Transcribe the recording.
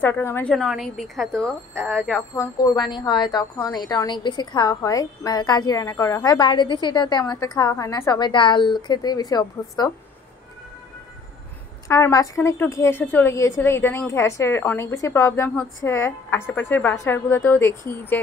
চট্টগ্রামের জন্য অনেক বিখ্যাত। যখন কোরবানি হয় তখন এটা অনেক বেশি খাওয়া হয়, কাজি রান্না করা হয়। বাইরের দেশে এটা তেমন একটা খাওয়া হয় না, সবাই ডাল খেতে বেশি অভ্যস্ত। আর মাঝখানে একটু গ্যাসও চলে গিয়েছিল, ইদানিং গ্যাসের অনেক বেশি প্রবলেম হচ্ছে। আশেপাশের বাসাগুলোতেও দেখি যে।